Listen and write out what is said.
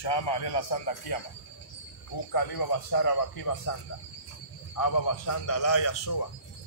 Shama Lela Sanda Kiama. Ukaliba Basara Bakiba Sanda. Abba Basanda Laya Soa.